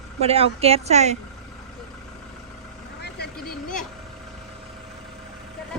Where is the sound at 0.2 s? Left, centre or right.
Right.